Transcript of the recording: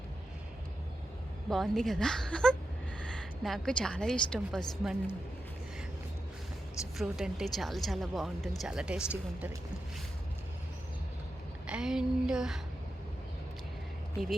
బాగుంది కదా! నాకు చాలా ఇష్టం పర్సిమన్ ఫ్రూట్ అంటే చాలా చాలా బాగుంటుంది, చాలా టేస్టీగా ఉంటుంది. అండ్ ఇవి.